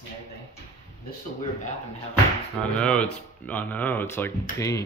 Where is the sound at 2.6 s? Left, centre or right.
Centre.